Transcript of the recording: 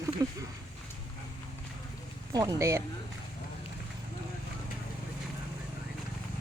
ฮ้อนแดด